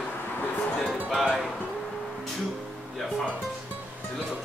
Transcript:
The feed that they buy to their farms. A lot of.